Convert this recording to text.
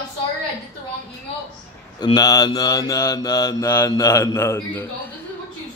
I'm sorry I did the wrong emote. Nah. Here you go. This is what you